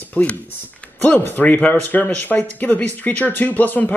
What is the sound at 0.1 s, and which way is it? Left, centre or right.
Speech, left.